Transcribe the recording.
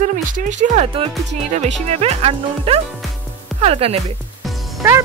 মিষ্টি মিষ্টি হয় তো একটু চিনিটা বেশি নেবে আর নুনটা হালকা নেবে।